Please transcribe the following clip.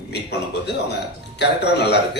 Meet பண்ணும்போது அவங்க கேரக்டராக நல்லா இருக்கு.